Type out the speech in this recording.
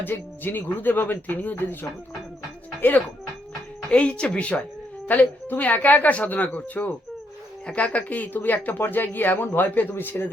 যিনি গুরুদেব হবেন তিনিও যদি শপথ গ্রহণ করেছেন, এরকম এই হচ্ছে বিষয়। তাহলে তুমি একা একা সাধনা করছো, একা একা কি তুমি একটা পর্যায়ে গিয়ে এমন ভয় পেয়ে তুমি ছেড়ে